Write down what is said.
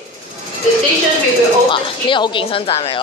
The station will be 哇！呢個好健身站嚟喎。